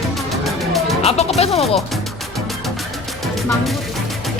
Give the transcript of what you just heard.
아빠 거 뺏어 먹어. 망고.